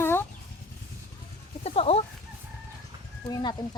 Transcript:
Oh. Ito pa oh. Kunin natin.